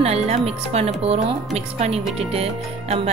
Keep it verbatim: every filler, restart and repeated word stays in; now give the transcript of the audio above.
நல்லா மிக்ஸ் பண்ண போகிறோம். மிக்ஸ் பண்ணி விட்டுட்டு நம்ம.